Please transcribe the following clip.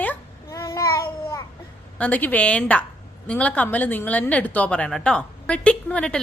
നന്ദയ്ക്ക് വേണ്ട, നിങ്ങളെ കമ്മൽ നിങ്ങൾ തന്നെ എടുത്തോ പറയണം കേട്ടോ. ടിക് എന്ന് പറഞ്ഞിട്ടല്ലേ.